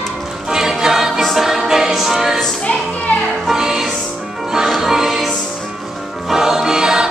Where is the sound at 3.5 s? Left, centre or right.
Centre.